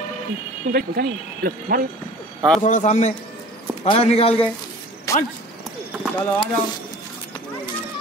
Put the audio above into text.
तुम कहीं नहीं, लो मारो। हाँ, थोड़ा सामने फायर निकाल के। चलो आ जाओ।